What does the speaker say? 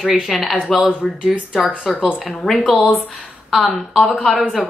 Hydration, as well as reduce dark circles and wrinkles. Avocado is a